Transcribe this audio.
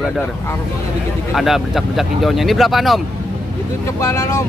Brother. Ada bercak-bercak hijaunya. Ini berapa, Om? Itu cebanan, Om.